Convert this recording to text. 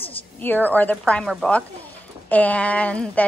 Year or the primer book. And then